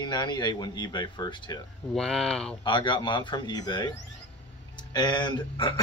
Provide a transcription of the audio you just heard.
1998 when eBay first hit. Wow. I got mine from eBay, and